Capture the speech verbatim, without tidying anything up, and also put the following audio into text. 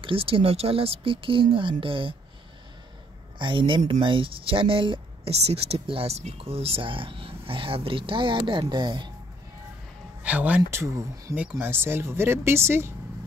Christine Ochola speaking, and uh, I named my channel sixty plus because uh, I have retired and uh, I want to make myself very busy.